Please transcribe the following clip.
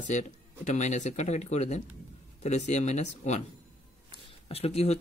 এটা মাইনাসের কাটাকাটি করে দেন, তাহলে সি এ -1। আসলে কি হচ্ছে?